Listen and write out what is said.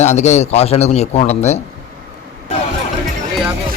అందుకే కాస్ట్ అనేది కొంచెం ఎక్కువ ఉంటుంది.